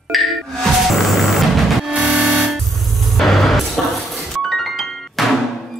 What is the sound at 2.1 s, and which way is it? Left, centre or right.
Music, centre.